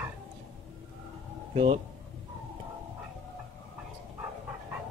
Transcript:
Philip.